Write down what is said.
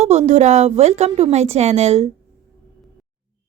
বন্ধুরা, welcome to my channel.